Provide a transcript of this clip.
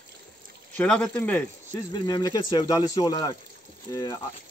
Şerafettin Bey, siz bir memleket sevdalısı olarak.